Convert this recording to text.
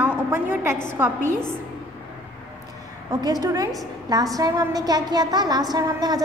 Now open your text copies. Okay students, last time हमने क्या किया था? लास्ट टाइम हमने।